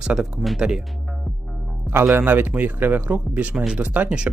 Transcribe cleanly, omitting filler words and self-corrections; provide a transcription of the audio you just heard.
Писати в коментарі. Але навіть моїх кривих рук більш-менш достатньо, щоб